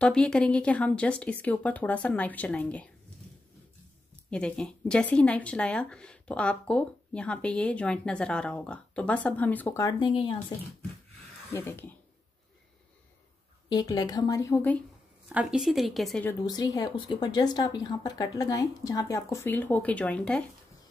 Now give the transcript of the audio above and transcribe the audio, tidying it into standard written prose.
तो अब ये करेंगे कि हम जस्ट इसके ऊपर थोड़ा सा नाइफ़ चलाएंगे। ये देखें, जैसे ही नाइफ़ चलाया तो आपको यहाँ पे ये जॉइंट नज़र आ रहा होगा। तो बस अब हम इसको काट देंगे यहाँ से। ये देखें, एक लेग हमारी हो गई। अब इसी तरीके से जो दूसरी है उसके ऊपर जस्ट आप यहाँ पर कट लगाएं जहाँ पे आपको फील हो के जॉइंट है।